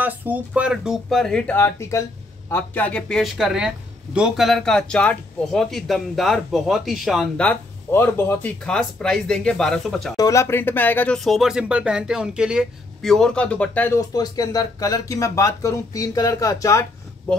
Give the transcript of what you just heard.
Super duper hit article आपके आगे पेश कर रहे हैं। दो कलर का चार्ट, बहुत ही दमदार, बहुत ही शानदार और बहुत ही खास। प्राइस देंगे 1250। टोला प्रिंट में आएगा, जो सोबर सिंपल पहनते हैं उनके लिए। प्योर का दुपट्टा है दोस्तों इसके अंदर। कलर की मैं बात करूं, तीन कलर का चार्ट, बहुत।